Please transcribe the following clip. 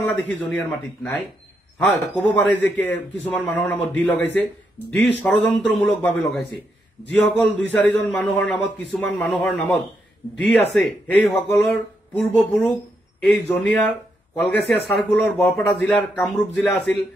বাংলাদেশী জনিয়াৰ মাটিত নাই। হয়, ক'ব পাৰে যে কিছুমান মানুহৰ নামত ডি লগাইছে, ডি ষড়যন্ত্ৰমূলকভাৱে লগাইছে। যিসকল দুই চাৰিজন মানুহৰ নামত, কিছুমান মানুহৰ নামত ডি আছে, সেইসকলৰ পূৰ্বপুৰুষ এই জনিয়াৰ কলগাছিয়া চাৰ্কুলৰ বৰপেটা জিলাৰ কামৰূপ জিলা আছিল।